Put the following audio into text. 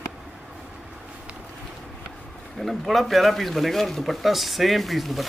है ना, बड़ा प्यारा पीस बनेगा। और दुपट्टा सेम पीस दुपट्टा।